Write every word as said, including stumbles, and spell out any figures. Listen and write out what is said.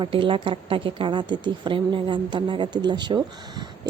ಇಲ್ಲ, ಕರೆಕ್ಟಾಗಿ ಕಾಣತೈತಿ ಫ್ರೇಮ್ನಾಗ ಅಂತ ಅನ್ನಕತ್ತಿದ್ಲ ಶೋ.